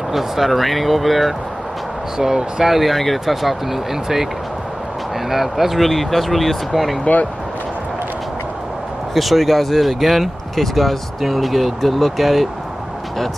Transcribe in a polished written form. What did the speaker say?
Because it started raining over there. So sadly I didn't get to test out the new intake, and that's really disappointing. But I can show you guys it again in case you guys didn't really get a good look at it. That's